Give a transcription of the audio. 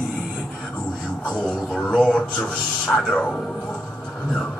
Who you call the Lords of Shadow. No.